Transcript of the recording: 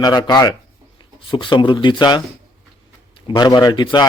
येणारा काळ सुख समृद्धीचा, भरभराटीचा.